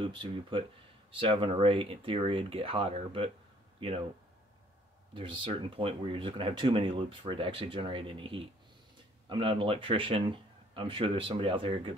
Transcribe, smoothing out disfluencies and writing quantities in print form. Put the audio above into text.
Loops. If you put 7 or 8, in theory it'd get hotter, but you know, there's a certain point where you're just going to have too many loops for it to actually generate any heat. I'm not an electrician. I'm sure there's somebody out there who could